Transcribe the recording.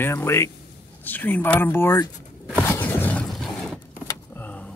Lake screen bottom board.